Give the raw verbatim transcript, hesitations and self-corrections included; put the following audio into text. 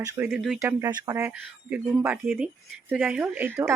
করে দিই, দুই টাইম ব্রাশ করায় ওকে ঘুম পাঠিয়ে দিই। তো যাই হোক, এই তো।